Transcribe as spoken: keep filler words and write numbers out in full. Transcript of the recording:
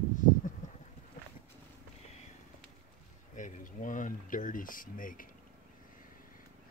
That is one dirty snake.